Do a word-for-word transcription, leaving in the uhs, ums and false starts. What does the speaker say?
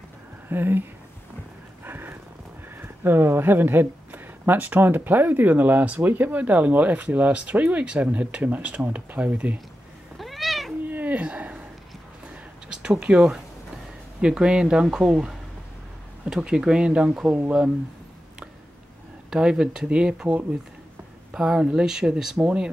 Hey. Oh, I haven't had much time to play with you in the last week, have I, darling? Well, actually, the last three weeks I haven't had too much time to play with you. Yeah. Just took your your grand uncle, I took your grand uncle um, David to the airport with Pa and Alicia this morning.